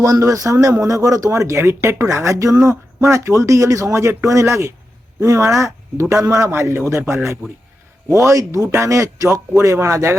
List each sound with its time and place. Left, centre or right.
0.0 s speech: right
6.5 s a man's voice: right
8.1 s speech: right
9.8 s speech: right